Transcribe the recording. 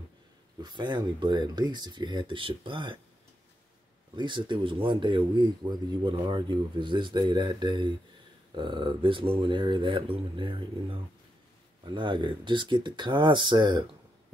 your family. But at least if you had the Shabbat, at least if there was one day a week, whether you want to argue if it's this day, that day, this luminary, that luminary, you know. Naga, just get the concept.